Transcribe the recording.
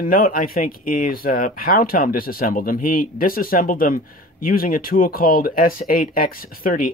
Note, I think, is how Tom disassembled them. He disassembled them using a tool called S8X30.